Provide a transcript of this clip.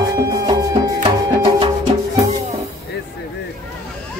SB.